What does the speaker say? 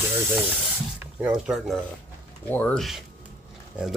Everything, you know, starting to wash. And